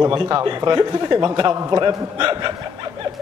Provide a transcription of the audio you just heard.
Emang kampret. Emang kampret.